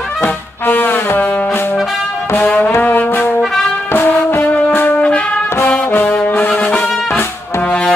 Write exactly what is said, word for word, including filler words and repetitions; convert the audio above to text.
(no speech)